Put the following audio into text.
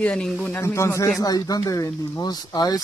Y de ninguna al mismo tiempo. Entonces ahí donde venimos a